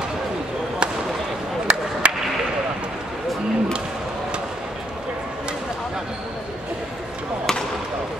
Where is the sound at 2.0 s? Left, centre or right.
Right.